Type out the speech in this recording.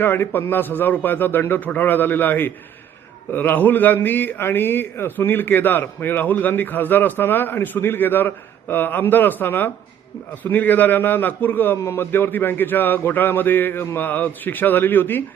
आणि 50,000 रुपयाचा दंड ठोठावण्यात आलेला आहे. राहुल गांधी आणि सुनील केदार, म्हणजे राहुल गांधी खासदार असताना आणि सुनील केदार आमदार असताना, सुनील केदार यांना नागपूर मध्यवर्ती बँकेच्या घोटाळ्यामध्ये शिक्षा झालेली होती.